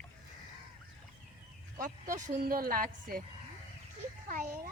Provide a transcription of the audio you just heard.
কত সুন্দর লাগছে। কি খায়?